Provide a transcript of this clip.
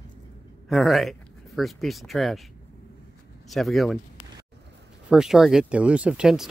All right, first piece of trash. Let's have a good one. First target, the elusive tent.